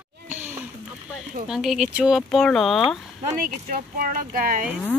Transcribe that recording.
Nang ke kecho apor lo. Non ke kecho apor lo, guys.